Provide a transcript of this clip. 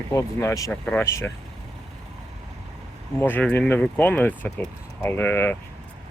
Код значно краще. Може, він не виконується тут, але.